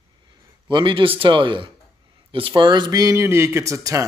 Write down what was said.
Let me just tell you, as far as being unique, it's a 10.